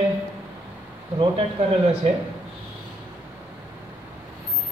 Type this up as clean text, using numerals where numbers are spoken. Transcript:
Rotate કરેલો છે.